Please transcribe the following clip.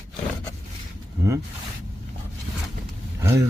응? 아유.